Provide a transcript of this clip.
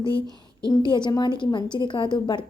ఇంటి యజమానికి మంచిది కాదు. భర్త.